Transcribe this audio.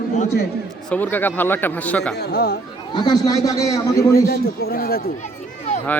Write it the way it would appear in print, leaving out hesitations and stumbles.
সবুর কাকা ভালো একটা ভাষ্যকার। আকাশ লাইভ আগে আমাকে বলিস। হ্যাঁ।